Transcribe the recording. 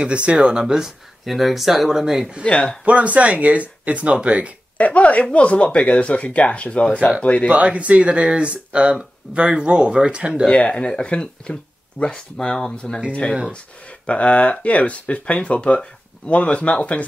Of the serial numbers, you know exactly what I mean. Yeah. What I'm saying is, it's not big. It was a lot bigger. There's like a gash as well. It's like bleeding. But I can see that it is very raw, very tender. Yeah, and I couldn't rest my arms on any tables. But yeah, it was painful. But one of the most metal things.